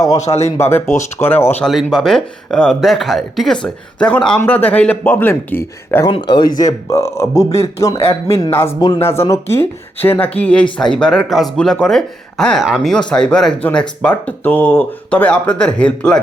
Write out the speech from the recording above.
অশালীনভাবে post করে, অশালীনভাবে দেখায়, ঠিক আছে? তো এখন আমরা দেখাইলে প্রবলেম কি? এখন ওই যে বুবলির কোন অ্যাডমিন নাজমুল না জানো কি, সে নাকি এই সাইবারের কাজগুলা করে। হ্যাঁ, আমিও সাইবার একজন এক্সপার্ট, তো তবে আপনাদের হেল্প।